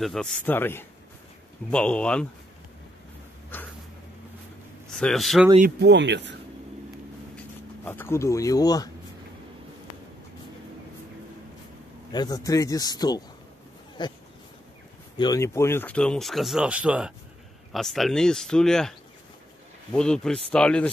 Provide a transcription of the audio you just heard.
Этот старый болван совершенно не помнит, откуда у него этот третий стул. И он не помнит, кто ему сказал, что остальные стулья будут представлены.